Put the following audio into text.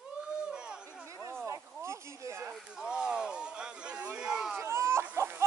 Kiek hie, dit is... Wow.